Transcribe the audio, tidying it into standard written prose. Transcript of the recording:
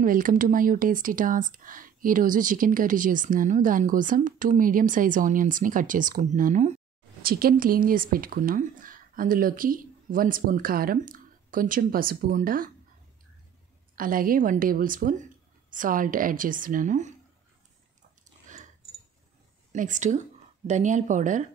Welcome to my you tasty task. ఈరోజు chicken curry చేస్తున్నాను. దానికోసం 2 మీడియం సైజ్ ఆనియన్స్ని కట్ చేసుకుంటున్నాను. చికెన్ క్లీన్ చేసి పెట్టుకున్నాం. అందులోకి 1 స్పూన్ కారం, కొంచెం పసుపు ఉండ, అలాగే 1 table spoon salt add చేస్తున్నాను. నెక్స్ట్ ధనియాల పౌడర్.